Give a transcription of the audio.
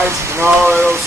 You know, it'll